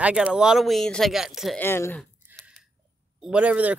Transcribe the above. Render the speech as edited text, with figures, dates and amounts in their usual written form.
I got a lot of weeds I got to, and whatever they're